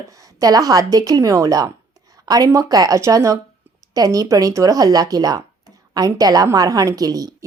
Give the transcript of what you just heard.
त्याला हात देखील मिळवला आणि मग काय, अचानक त्यांनी प्रणितवर हल्ला केला आणि त्याला मारहाण केली.